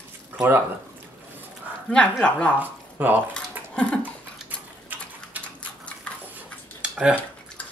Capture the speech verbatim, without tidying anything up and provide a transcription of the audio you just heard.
瞅咋的？你俩睡着了？睡着。哎呀。